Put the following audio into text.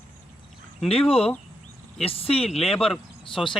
ನೀವು SC labour society.